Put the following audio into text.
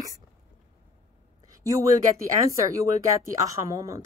You will get the answer. You will get the aha moment.